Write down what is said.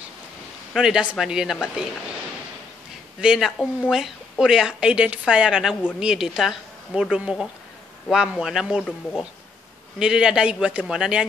No nĩ ndacemanirie na mathĩna. Thĩna ũmwe ũrĩa identifyaga naguo niĩ ndĩ ta mũndũ mũgo wa mwana mũndũ mũgo nĩ rĩrĩa ndaigua atĩ mwana nĩ.